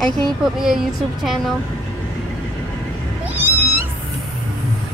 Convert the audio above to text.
And can you put me a YouTube channel?